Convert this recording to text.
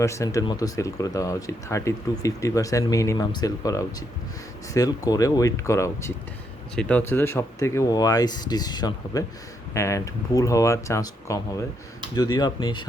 পার্সেন্টের মতো সেল করে দেওয়া উচিত। 30 to 50% minimum sell করা উচিত। সেল করে ওয়েট করা উচিত। সেটা হচ্ছে যে সব থেকে ওয়াইজ ডিসিশন হবে অ্যান্ড ভুল হওয়ার চান্স কম হবে। যদিও আপনি।